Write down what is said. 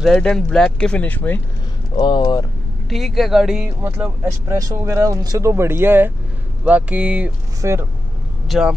Red and black के finish में। और ठीक है गाड़ी, मतलब एस्प्रेसो वगैरह उनसे तो बढ़िया है। बाकी फिर जहाँ।